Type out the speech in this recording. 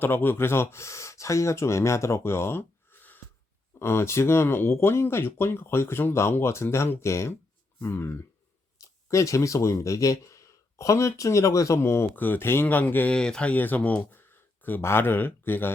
더라고요. 그래서 사기가 좀 애매하더라고요. 지금 5권인가 6권인가 거의 그 정도 나온 것 같은데 한국에. 꽤 재밌어 보입니다. 이게 커뮤증이라고 해서 뭐 그 대인관계 사이에서 뭐 그 말을 그러니까.